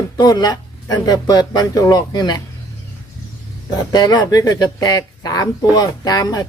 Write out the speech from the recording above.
ต้นละ ตั้งแต่เปิดบางจกหลอกนี่แหละ แต่รอบนี้ก็จะแตกสามตัวตามอา